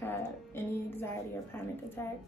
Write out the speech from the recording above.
Had any anxiety or panic attack.